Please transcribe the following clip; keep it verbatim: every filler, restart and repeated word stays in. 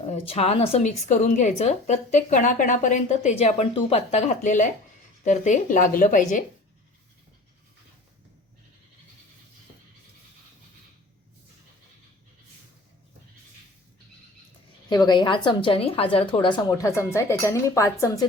छान असं मिक्स करून घ्यायचं. प्रत्येक कणाकणापर्यंत ते जे आपण तूप आत्ता घातलेलं आहे तर ते लागलं पाहिजे. हे बघा, ह्या चमच्यानी, हा जरा थोडासा मोठा चमचा आहे, त्याच्याने मी पाच चमचे.